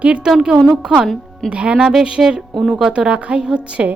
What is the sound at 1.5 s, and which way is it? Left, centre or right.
Speech, right.